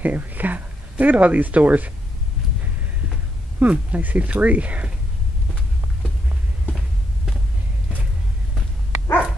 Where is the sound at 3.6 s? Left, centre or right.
Right.